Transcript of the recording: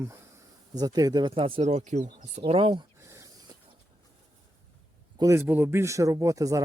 За тих 19 років зорав. Колись було більше роботи, зараз.